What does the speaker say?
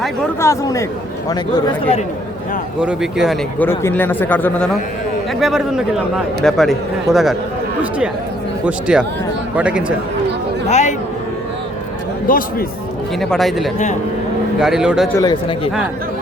ভাই গরু তো আছে অনেক। অনেক গরু নাকি? পারিনি। হ্যাঁ। গরু বিক্রি হয়নি। গরু কিনলেন আছে কার জন্য জানো? এক ব্যাপারের জন্য কিনলাম ভাই। ব্যাপারী। কোথাকার? কুষ্টিয়া। কুষ্টিয়া। কয়টা কিনছেন? ভাই 10 পিস। কিনে পাঠাই দিলেন? হ্যাঁ। গাড়ি লোড হয়ে চলে গেছে নাকি? হ্যাঁ।